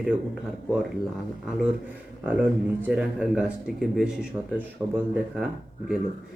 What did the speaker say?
ওঠার পর লাল আলোর নিচে রাখা গাছটিকে বেশি সতেজ সবল দেখা গেল।